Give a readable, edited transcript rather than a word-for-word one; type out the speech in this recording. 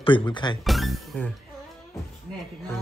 ปึงเป็นใคร เออ